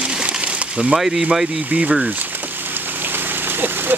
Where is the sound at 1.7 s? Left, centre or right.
Right.